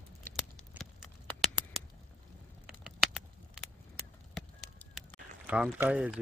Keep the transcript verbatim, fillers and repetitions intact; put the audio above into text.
강가에.